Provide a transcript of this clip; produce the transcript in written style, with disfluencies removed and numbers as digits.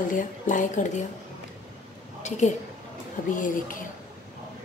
दिया, अप्लाई कर दिया, ठीक है। अभी ये देखिए।